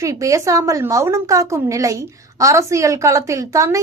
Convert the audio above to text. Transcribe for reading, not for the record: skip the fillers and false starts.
பேசாமல் மௌனம் காக்கும் நிலை அரசியல் களத்தில் தன்னை